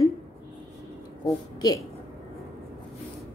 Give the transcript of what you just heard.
Okay.